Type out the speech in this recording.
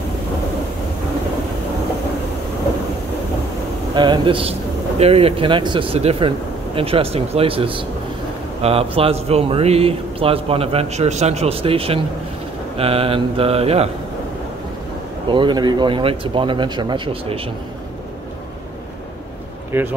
And this area connects us to different interesting places. Place Ville Marie, Place Bonaventure, Central Station, and yeah. But we're going to be going right to Bonaventure Metro Station. Here's